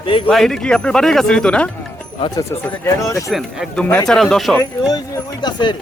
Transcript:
ভাই, এটা কি আপনার বাড়ির কাছে তো না? আচ্ছা আচ্ছা আচ্ছা, দেখছেন একদম ন্যাচারাল দর্শক। ওই গাছের।